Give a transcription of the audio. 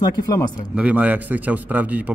Znaki flamastrem. No wiem, ale jak chcę chciał sprawdzić po